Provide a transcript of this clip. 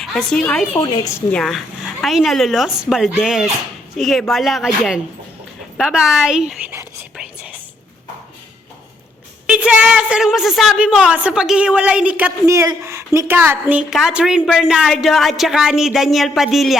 Kasi yung iPhone X niya ay nalulos Valdez. Sige, bala ka dyan. Bye-bye! Sabihin natin si Princess. Princess, anong masasabi mo sa paghihiwalay ni Kathryn Bernardo at saka ni Daniel Padilla?